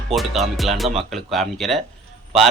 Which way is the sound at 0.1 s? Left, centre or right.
Centre.